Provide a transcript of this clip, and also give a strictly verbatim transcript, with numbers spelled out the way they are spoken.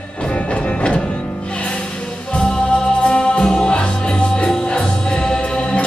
Þú varst um stutta stund.